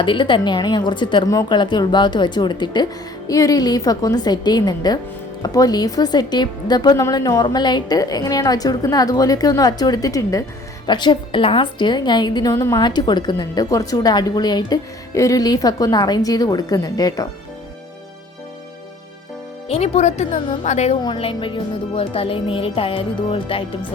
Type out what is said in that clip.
അതിൽ തന്നെയാണ് ഞാൻ കുറച്ച് തെർമോക്കോളൊക്കെ ഉൾഭാഗത്ത് വെച്ച് കൊടുത്തിട്ട് ഈ ഒരു ലീഫൊക്കെ ഒന്ന് സെറ്റ് ചെയ്യുന്നുണ്ട്. അപ്പോൾ ലീഫ് സെറ്റ് ചെയ്തപ്പോൾ നമ്മൾ നോർമലായിട്ട് എങ്ങനെയാണ് വെച്ച് കൊടുക്കുന്നത് അതുപോലെയൊക്കെ ഒന്ന് വെച്ച് കൊടുത്തിട്ടുണ്ട്. പക്ഷേ ലാസ്റ്റ് ഞാൻ ഇതിനൊന്ന് മാറ്റി കൊടുക്കുന്നുണ്ട്. കുറച്ചുകൂടെ അടിപൊളിയായിട്ട് ഈ ഒരു ലീഫൊക്കെ ഒന്ന് അറേഞ്ച് ചെയ്ത് കൊടുക്കുന്നുണ്ട് കേട്ടോ. ഇനി പുറത്തു നിന്നും, അതായത് ഓൺലൈൻ വഴിയൊന്നും ഇതുപോലത്തെ അല്ലെങ്കിൽ നേരിട്ടായാലും ഇതുപോലത്തെ ഐറ്റംസ്.